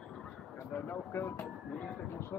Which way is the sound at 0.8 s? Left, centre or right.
Left.